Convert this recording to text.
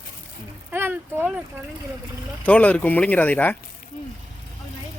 ஆனால் அந்த தோலை தனங்கில போட்டுங்களா? தோலை இருக்கும், முழுங்கிறாதீடா. ம்.